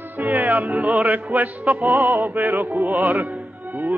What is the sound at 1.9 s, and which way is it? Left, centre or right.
Music, right.